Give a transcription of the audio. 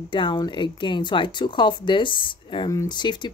down again. So I took off this safety